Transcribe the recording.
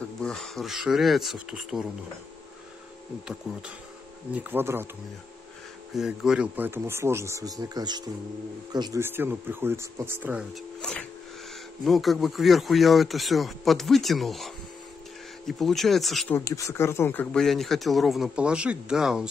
Как бы расширяется в ту сторону. Вот такой вот не квадрат у меня. Я и говорил, поэтому сложность возникает, что каждую стену приходится подстраивать. Но как бы кверху я это все подвытянул. И получается, что гипсокартон как бы я не хотел ровно положить. Да, он